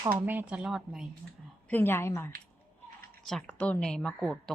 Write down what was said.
พอแม่จะรอดไหมนะคะเพิ่งย้ายมา จากต้นในมะกรูดตรง